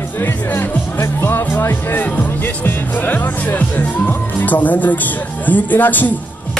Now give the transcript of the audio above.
Twan Hendricks hier in actie.